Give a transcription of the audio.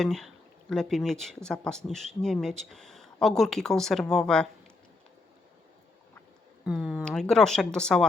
Lepiej mieć zapas niż nie mieć. Ogórki konserwowe, groszek do sałaty.